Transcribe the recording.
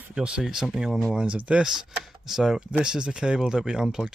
You'll see something along the lines of this. So this is the cable that we unplugged.